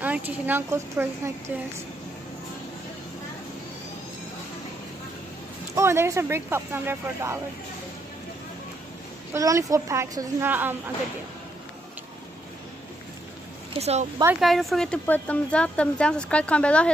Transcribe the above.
Aunties and uncles' purse like this. Oh, and there's some brick pops down there for $1. But there's only 4 packs, so it's not a good deal. Okay, so bye guys. Don't forget to put thumbs up, thumbs down, subscribe, comment below.